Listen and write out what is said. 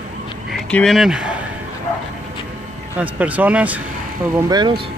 Aquí vienen las personas, los bomberos.